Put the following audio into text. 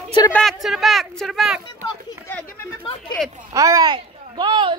To the back, to the back, to the back. Give me bucket there. Give me my bucket. All right. Go.